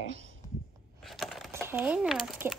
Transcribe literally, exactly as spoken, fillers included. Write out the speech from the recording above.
Okay, now let's get